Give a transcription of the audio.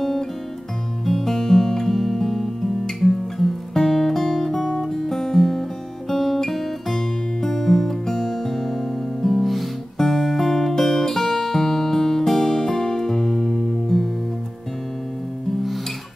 (no speech)